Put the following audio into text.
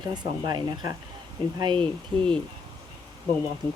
ทั้งสองใบนะคะ เป็นไพ่ที่ บ่งบอกถึง